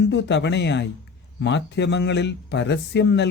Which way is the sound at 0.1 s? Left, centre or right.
Left.